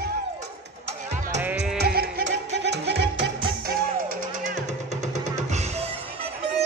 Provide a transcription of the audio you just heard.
Đây.